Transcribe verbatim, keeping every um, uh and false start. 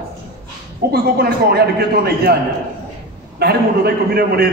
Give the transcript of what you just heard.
Gũkũ igongona rĩkoragwo rĩandĩkĩtwo thaa inyanya na harĩ mũndũ thaa ikũmi na ĩmwe.